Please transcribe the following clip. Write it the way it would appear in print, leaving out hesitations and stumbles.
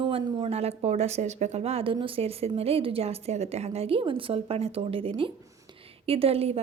ಒಂದು 3-4 ಪೌಡರ್ ಸೇರಿಸ್ಬೇಕಲ್ವ, ಅದನ್ನು ಸೇರಿಸಿದ ಮೇಲೆ ಇದು ಜಾಸ್ತಿ ಆಗುತ್ತೆ. ಹಾಗಾಗಿ ಒಂದು ಸ್ವಲ್ಪನೇ ತೊಗೊಂಡಿದ್ದೀನಿ. ಇದರಲ್ಲಿ.